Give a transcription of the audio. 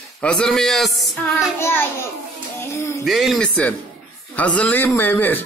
Hazır mıyız? Hayır. Değil misin? Hazırlayayım mı Emir?